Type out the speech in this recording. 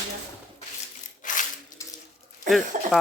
Bir.